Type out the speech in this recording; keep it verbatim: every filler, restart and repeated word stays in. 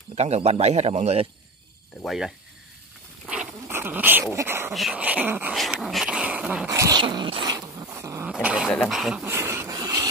Cắn gần banh bẫy hết rồi mọi người ơi. Để quay đây. Em để lên.